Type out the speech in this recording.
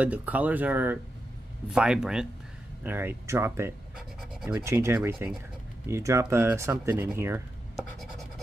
The colors are vibrant. All right, drop it. It would change everything. You drop something in here.